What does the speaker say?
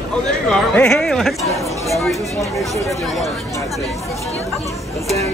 Oh, there you are. Hey, what's Yeah, we just want to make sure that they work. That's it.